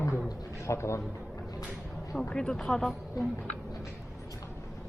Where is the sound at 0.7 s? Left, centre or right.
Left.